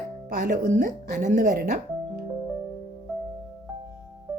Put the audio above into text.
പാൽ ഒന്ന് അനന്ന് വരണം.